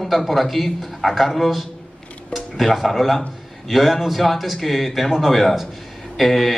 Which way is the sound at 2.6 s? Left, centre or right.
Centre.